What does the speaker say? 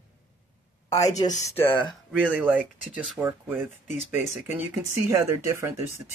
I just really like to just work with these basic, and you can see how they're different. There's the